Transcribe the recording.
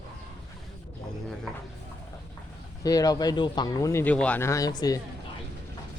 นี่นะฮะ ที่เราไปดูฝั่งนู้นนี่ดีกว่านะฮะ FC.